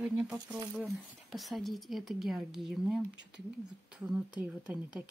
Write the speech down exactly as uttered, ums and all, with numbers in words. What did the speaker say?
Сегодня попробуем посадить. Это георгины. Что-то вот внутри вот они такие.